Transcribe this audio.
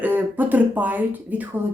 потерпають від холодів.